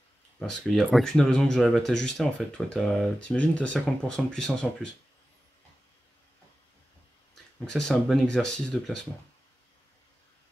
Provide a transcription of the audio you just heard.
Parce qu'il n'y a aucune raison que j'arrive à t'ajuster en fait. Toi, t'imagines, tu as 50% de puissance en plus. Donc ça, c'est un bon exercice de placement.